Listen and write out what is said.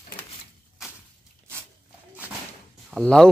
Alau.